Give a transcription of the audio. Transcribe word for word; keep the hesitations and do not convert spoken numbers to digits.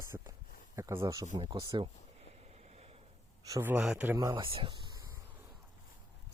Я казав, щоб не косив, щоб влага трималася.